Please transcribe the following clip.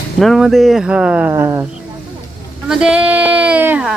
নর্মদে হর। নর্মদে।